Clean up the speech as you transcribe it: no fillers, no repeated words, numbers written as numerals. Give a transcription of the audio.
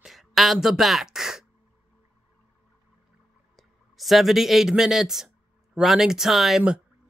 And the back. 78 minutes running time.